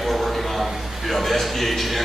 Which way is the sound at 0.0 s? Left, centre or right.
Centre.